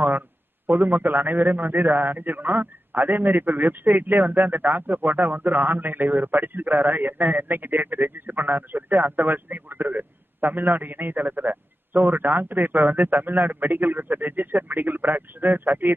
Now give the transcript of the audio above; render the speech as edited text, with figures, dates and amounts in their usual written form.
பொதுமக்கள் அனைவரும் வந்து இதை அணிஞ்சுக்கணும். அதே மாதிரி இப்ப வெப்சைட்லேயே வந்து அந்த டாக்டர் போட்டா வந்துடும் ஆன்லைன்ல, இவர் படிச்சிருக்கிறாரா, என்னைக்கு டேட் ரெஜிஸ்டர் பண்ணாருன்னு சொல்லிட்டு அந்த வசதியும் கொடுத்துருக்கு தமிழ்நாடு இணையதளத்துல. ஸோ ஒரு டாக்டர் இப்ப வந்து Tamil Nadu medical register medical practice certificate.